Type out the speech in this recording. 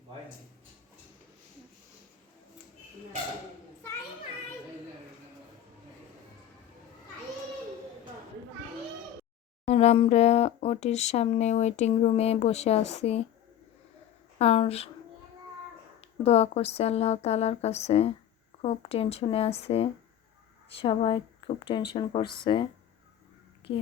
আর আমরা ওটির সামনে ওয়েটিং রুমে বসে আছি আর দোয়া করছি আল্লাহ তাআলার কাছে। খুব টেনশনে আছে সবাই, খুব টেনশন করছে। কি।